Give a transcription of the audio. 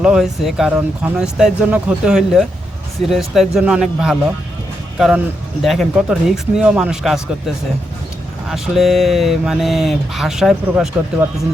হয়েছে, কারণ ক্ষণস্থায়ীর জন্য ক্ষতি হইলে চিরস্থায়ীর জন্য অনেক ভালো। কারণ দেখেন কত রিস্ক নিয়েও মানুষ কাজ করতেছে, আসলে মানে ভাষায় প্রকাশ করতে পারতেছি না।